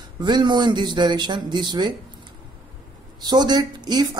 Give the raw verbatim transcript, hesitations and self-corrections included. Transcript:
will move in this direction, this way, so that if